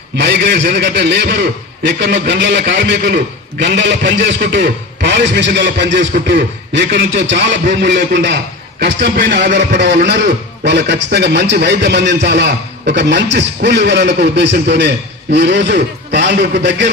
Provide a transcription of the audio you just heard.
Migrates ఎందుకంటే labour ఎక్కడో గండ్ల కార్మికులు గండ్ల పనిచేసుకుంటూ పాలిష్ మిషన్లలో పనిచేసుకుంటూ ఎక్కడి నుంచో చాలా భూములు లేకుండా కష్టం పైన ఆధారపడే వాళ్ళు ఉన్నారు. వాళ్ళు ఖచ్చితంగా మంచి వైద్యం అందించాలా, ఒక మంచి స్కూల్ ఇవ్వాలన్న ఒక ఉద్దేశంతోనే ఈ రోజు తాండూరుకు దగ్గర.